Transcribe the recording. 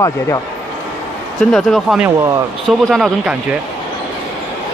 化解掉。真的，这个画面我说不上那种感觉。